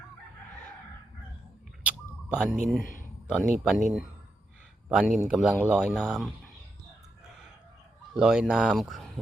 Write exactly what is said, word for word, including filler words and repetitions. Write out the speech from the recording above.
ปลานิลตอนนี้ปลานิล ปลานิลกำลังลอยน้ำ ลอยน้ำ.